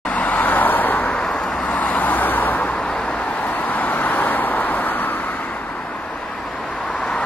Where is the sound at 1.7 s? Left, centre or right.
Left.